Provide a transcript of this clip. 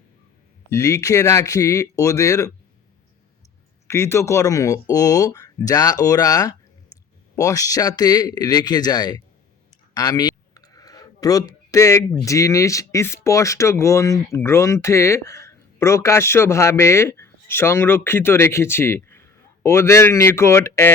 লিখে রাখি ওদের কৃতকর্ম ও যা ওরা পশ্চাতে রেখে যায়। আমি প্রত্যেক জিনিস স্পষ্ট গ্রন্থে প্রকাশ্যভাবে সংরক্ষিত রেখেছি। ওদের নিকট।